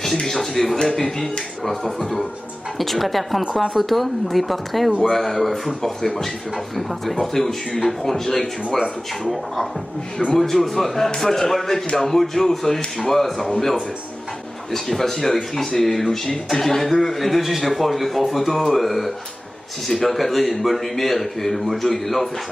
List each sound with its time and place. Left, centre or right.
0.0 s a man's voice: centre
1.6 s a man's voice: centre
10.3 s a man's voice: centre
14.7 s a man's voice: centre